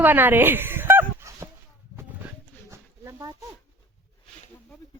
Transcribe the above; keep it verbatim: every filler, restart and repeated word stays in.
बना रहे। लंबा।